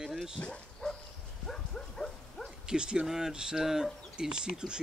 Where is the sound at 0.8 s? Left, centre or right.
Centre.